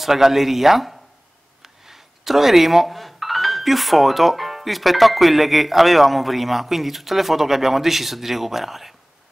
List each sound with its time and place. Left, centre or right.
0.0 s speech: centre